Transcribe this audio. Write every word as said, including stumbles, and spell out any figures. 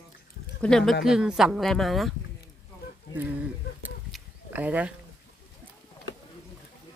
คุณเนี่ยเมื่อคืนสั่งอะไรมานะ อืม อะไรนะ